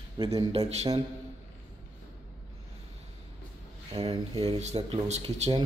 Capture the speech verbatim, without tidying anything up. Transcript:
with induction, and here is the closed kitchen.